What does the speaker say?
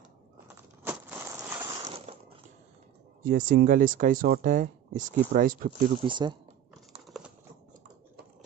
ये single sky shot है, इसकी प्राइस 50 रुपीज़ है।